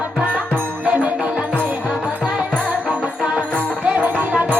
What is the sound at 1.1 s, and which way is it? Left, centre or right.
Music, right.